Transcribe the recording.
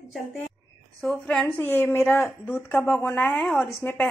चलते हैं। So friends, ये मेरा दूध का भगोना है और इसमें।